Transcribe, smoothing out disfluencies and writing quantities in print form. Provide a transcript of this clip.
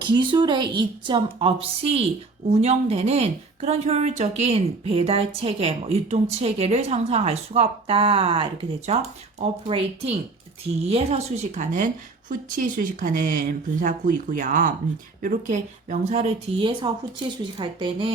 기술의 이점 없이 운영되는 그런 효율적인 배달 체계, 뭐 유통 체계를 상상할 수가 없다. 이렇게 되죠. Operating 뒤에서 수식하는 후치 수식하는 분사구이고요. 이렇게 명사를 뒤에서 후치 수식할 때는.